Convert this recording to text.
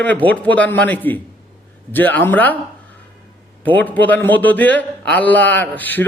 Vote প্রদান মানে কি? যে আমরা ভোট প্রদানের মধ্য দিয়ে আল্লাহর।